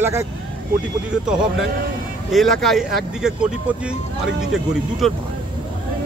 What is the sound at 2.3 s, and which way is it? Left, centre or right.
Speech, centre.